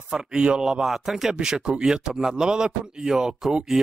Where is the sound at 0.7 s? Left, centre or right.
Centre.